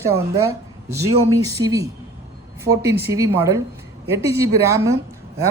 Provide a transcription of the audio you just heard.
வந்த Xiaomi Civi 14 Civi model, 8 GB RAM.